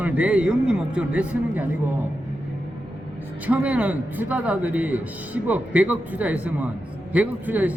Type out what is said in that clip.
내 영리 목적으로 내 쓰는 게 아니고 처음에는 투자자들이 10억, 100억 투자했으면 100억 투자했으면.